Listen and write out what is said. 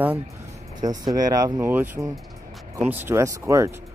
Você acelerava no último, como se tivesse corte.